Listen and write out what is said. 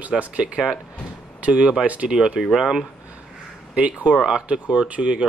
So that's KitKat, 2 GB DDR3 RAM, 8-core octa-core 2 GHz.